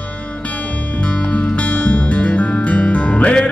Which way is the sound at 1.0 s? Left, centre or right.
Left.